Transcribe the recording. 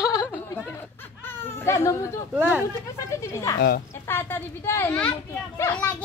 যা, নমুটো, নমুটো পইচাটো দিবি যা। এটা এটা দিবি দেই, নমুটো। যা।